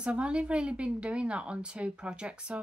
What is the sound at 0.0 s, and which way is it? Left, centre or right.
A woman's voice, right.